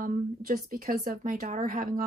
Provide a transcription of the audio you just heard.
just because of my daughter having